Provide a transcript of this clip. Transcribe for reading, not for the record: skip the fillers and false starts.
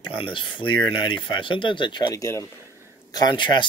On this Fleer 95. Sometimes I try to get them contrast.